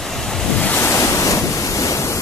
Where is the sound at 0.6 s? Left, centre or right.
Centre.